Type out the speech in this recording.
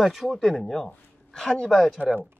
추울 때는요, 카니발 차량.